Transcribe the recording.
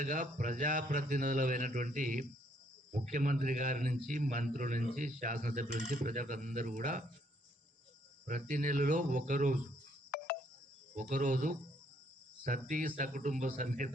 ప్రజాప్రతినిధులైనటువంటి ముఖ్యమంత్రి గారి నుంచి, మంత్రుల నుంచి, శాసనసభ్యుల నుంచి ప్రజలందరూ కూడా ప్రతి నెలలో ఒకరోజు సతీ సకుటుంబ సమేత.